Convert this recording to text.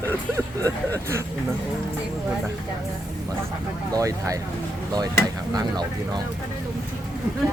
นะโอ้ นะ มาลอยไทย ลอยไทยข้างล่างเราพี่น้อง